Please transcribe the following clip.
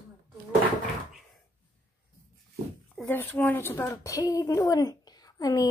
This one is about a pig.